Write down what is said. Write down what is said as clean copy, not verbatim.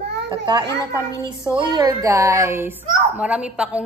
Kakain na kami ni Sawyer, guys. Marami pa akong